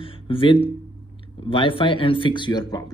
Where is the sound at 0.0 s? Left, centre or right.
Left.